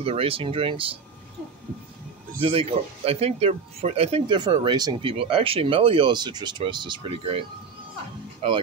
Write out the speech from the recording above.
The racing drinks. Do they? I think they're. I think different racing people. Actually, Mellow Yellow Citrus Twist is pretty great. I like.